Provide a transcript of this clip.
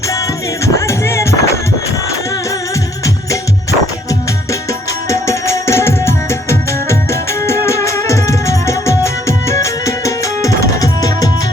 প্রাণে বাঁচে না।